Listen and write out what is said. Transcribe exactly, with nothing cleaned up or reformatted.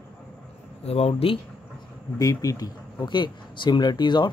About the B P T. Okay, similarities of.